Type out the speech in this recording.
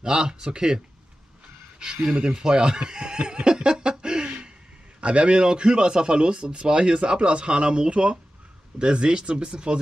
Ja, ist okay. Ich spiele mit dem Feuer. Aber wir haben hier noch einen Kühlwasserverlust. Und zwar hier ist ein Ablasshahner-Motor. Und der sägt so ein bisschen vor